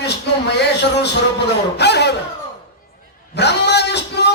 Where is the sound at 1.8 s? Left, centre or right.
Left.